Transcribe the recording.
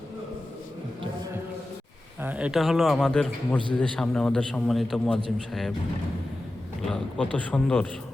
এটা হলো আমাদের মসজিদের সামনে আমাদের সম্মানিত মুয়াজ্জিম সাহেব। কত সুন্দর।